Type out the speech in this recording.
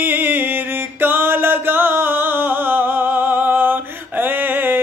का लगा। ऐ।